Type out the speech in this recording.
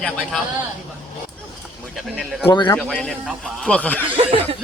กลัวไหมครับ กลัวครับ